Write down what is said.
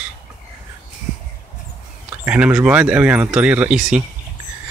إحنا مش بعاد قوي عن الطريق الرئيسي.